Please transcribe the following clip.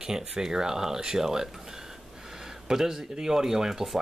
Can't figure out how to show it. But there's the audio amplifier.